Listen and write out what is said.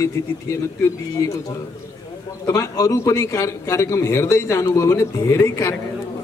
स्थिति थिएन, त्यो दिइएको छ। तपाईँ अरू पनि कार्यक्रम हेर्दै जानुभयो भने धेरै कार्यक्रम।